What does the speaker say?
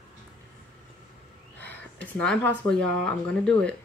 It's not impossible, y'all. I'm gonna do it.